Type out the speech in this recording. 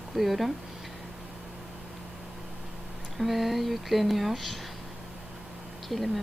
Tıklıyorum. Ve yükleniyor. Kelime.